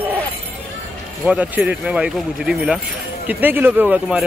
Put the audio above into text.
बहुत अच्छे रेट में भाई को गुजरी मिला। कितने किलो पे होगा तुम्हारे?